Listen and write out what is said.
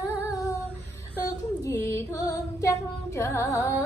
Ước gì thương chắc trở.